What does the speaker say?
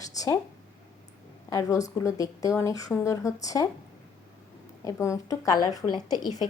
আসছে আর রোজগুলো দেখতেও অনেক সুন্দর হচ্ছে এবং একটু কালারফুল একটা ইফেক্ট।